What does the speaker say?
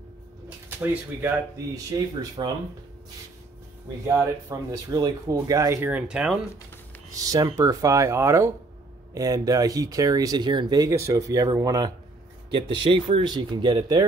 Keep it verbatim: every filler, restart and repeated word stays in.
Place we got the Schaeffers from, we got it from this really cool guy here in town, Semper Fi Auto, and uh, he carries it here in Vegas, so if you ever wanna get the Schaeffers, you can get it there.